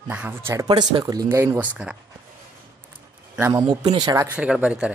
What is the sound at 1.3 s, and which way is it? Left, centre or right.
Speech, right.